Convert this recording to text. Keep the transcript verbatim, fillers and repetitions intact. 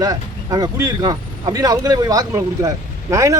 நாங்கள் குடியிருக்கோம் அப்படின்னு அவங்களே போய் வாக்குமூலம் கொடுக்குறாங்க. நான் என்ன